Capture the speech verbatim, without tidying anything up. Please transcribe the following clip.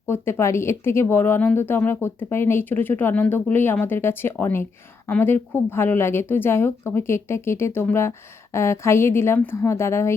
করতে পারি। এর থেকে বড় আনন্দ তো আমরা করতে পারি না। এই ছোটো ছোটো আনন্দগুলোই আমাদের কাছে অনেক, আমাদের খুব ভালো লাগে। তো যাই হোক, আমি কেকটা কেটে তোমরা খাইয়ে দিলাম তোমার দাদাভাই।